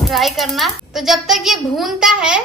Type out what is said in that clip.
Try करना। तो जब तक ये भूनता है।